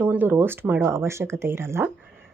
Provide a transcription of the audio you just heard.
ಅಷ್ಟೊಂದು ರೋಸ್ಟ್ ಮಾಡೋ ಅವಶ್ಯಕತೆ ಇರಲ್ಲ.